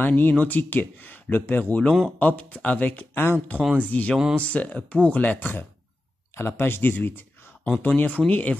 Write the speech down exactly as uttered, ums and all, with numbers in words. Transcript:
Manie nautique. Le père Roland opte avec intransigeance pour l'être. À la page dix-huit. Antonia Founy est.